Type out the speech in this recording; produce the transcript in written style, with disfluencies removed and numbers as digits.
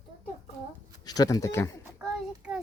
Що там таке? Така.